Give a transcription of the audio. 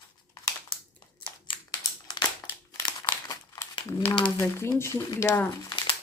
На закінчення для.